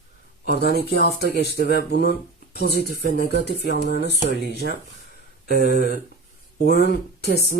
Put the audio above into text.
Aradan 2 hafta geçti ve bunun pozitif ve negatif yanlarını söyleyeceğim. Oyun testini.